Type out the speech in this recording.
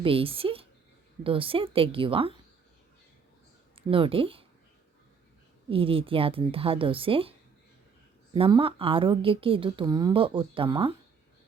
ಬೇಯಿಸಿ ದೋಸೆ ತೆಗೆಯುವ. ನೋಡಿ, ಈ ರೀತಿಯಾದಂತಹ ದೋಸೆ ನಮ್ಮ ಆರೋಗ್ಯಕ್ಕೆ ಇದು ತುಂಬ ಉತ್ತಮ.